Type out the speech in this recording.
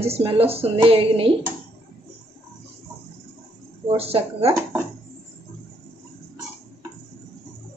మంచి స్మెల్ వస్తుంది, వేగినాయి ఓట్స్ చక్కగా.